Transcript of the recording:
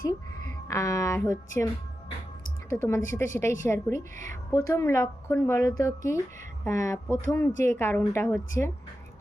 আর হচ্ছে তো তোমাদের সাথে সেটাই শেয়ার করি। প্রথম লক্ষণ বলো তো কি? প্রথম যে কারণটা হচ্ছে